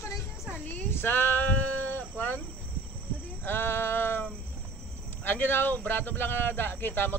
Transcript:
Sa kwan? Ang ginawa, brato lang kita mo.